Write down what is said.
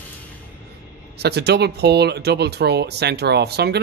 So that's a double pole, double throw, center off. So I'm going